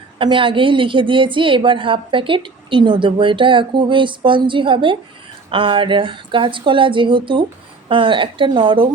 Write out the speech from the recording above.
আমি আগেই লিখে দিয়েছি। এবার হাফ প্যাকেট ইনো দেবো, এটা খুবই স্পঞ্জি হবে। আর কাঁচকলা যেহেতু একটা নরম।